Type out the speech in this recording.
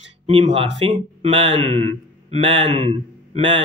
Mim harfi men, men, men.